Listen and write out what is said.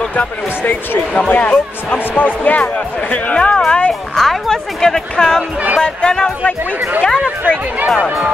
Looked up and it was State Street, and I'm like, oops, I'm supposed to be here. No, I wasn't gonna come, but then I was like, we gotta friggin' come.